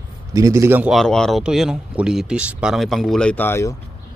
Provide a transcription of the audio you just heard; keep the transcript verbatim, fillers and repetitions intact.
Dinidiligan ko araw-araw to, yan oh, kulitis, para may panggulay tayo.